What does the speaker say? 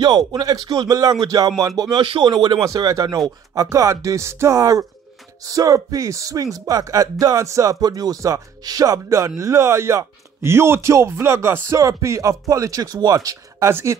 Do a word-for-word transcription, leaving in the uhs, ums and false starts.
Yo, you excuse my language, yeah, man, but me show you what they want to say right now. I caught the star. Sir P swings back at dancer producer Shabdan Lawyer. YouTube vlogger Sir P of Politricks Watch has hit